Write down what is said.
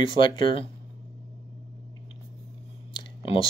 Reflector, and we'll